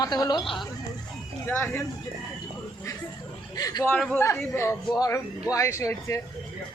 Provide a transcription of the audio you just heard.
হলো বড় বৌদি, বড় বয়স হয়েছে।